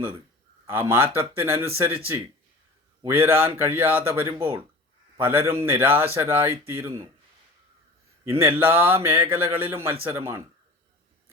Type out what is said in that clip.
ആ മാറ്റത്തിനനുസരിച്ച് ഉയരാൻ കഴിയാതെ വരുമ്പോൾ പലരും നിരാശരായിത്തീരുന്നു. ഇന്ന് എല്ലാ മേഖലകളിലും മത്സരമാണ്.